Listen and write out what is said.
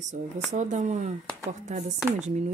Eu vou só dar uma cortada assim, ó, diminuir.